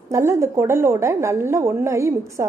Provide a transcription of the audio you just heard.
நல்லா இந்த குடலோட நல்லா ஒன்றாகி மிக்ஸ்.